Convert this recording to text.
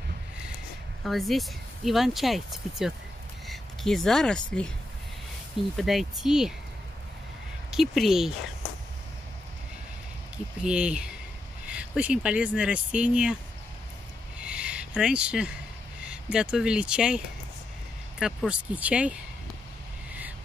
А вот здесь иван-чай цветет. Такие заросли. И не подойти. Кипрей. Кипрей. Очень полезное растение. Раньше готовили чай, копорский чай.